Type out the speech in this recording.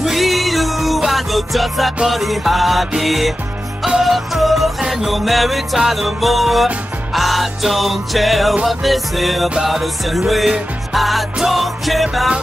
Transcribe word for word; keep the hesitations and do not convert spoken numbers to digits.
We do, I look just like Buddy Holly. Oh, oh, and you're Mary Tyler Moore. I don't care what they say about us anyway. I don't care about.